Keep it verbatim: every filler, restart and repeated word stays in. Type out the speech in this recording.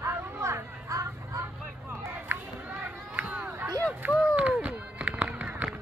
Yuhu.